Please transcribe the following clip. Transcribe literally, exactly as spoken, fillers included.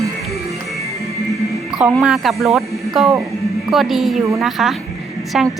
ของมากับรถก็ก็ดีอยู่นะคะ ช่าง